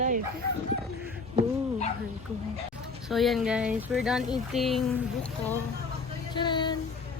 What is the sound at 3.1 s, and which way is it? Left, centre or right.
Speech, centre.